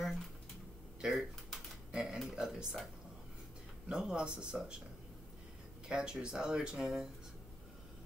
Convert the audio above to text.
Dirt, and any other cyclone. No loss of suction. Catches allergens.